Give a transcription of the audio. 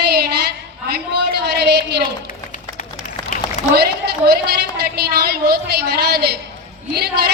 என அன்போடு வரவேற்கிறோம். ஒரு கரம் தட்டினால் ஓசை வராது. இரு கரம்.